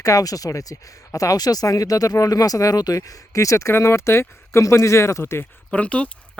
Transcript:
काय औषध सोडायचे. आता औषध सांगितलं तर प्रॉब्लेम असा तयार होतो आहे की शेतकऱ्यांना वाटतं आहे कंपनी जाहिरात होते, परंतु.